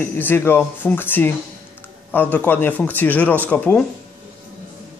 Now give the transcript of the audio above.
Z jego funkcji, a dokładnie funkcji żyroskopu.